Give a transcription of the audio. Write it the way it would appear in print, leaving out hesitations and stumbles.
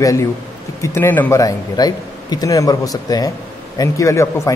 Value कितने number आएंगे, right, कितने नंबर हो सकते हैं, एन की वैल्यू आपको फाइंड।